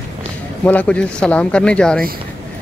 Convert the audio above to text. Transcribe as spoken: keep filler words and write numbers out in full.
मौला को जिसे सलाम करने जा रहे हैं।